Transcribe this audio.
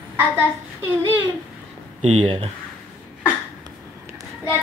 Atas ini. Iya. Lihat.